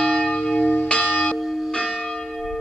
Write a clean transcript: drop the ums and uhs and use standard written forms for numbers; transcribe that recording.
(no speech)